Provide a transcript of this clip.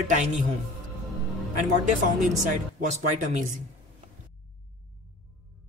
Tiny home. And what they found inside was quite amazing.